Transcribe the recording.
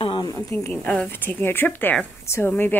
I'm thinking of taking a trip there. So maybe